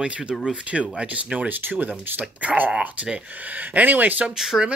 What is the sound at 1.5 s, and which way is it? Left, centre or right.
Speech, right.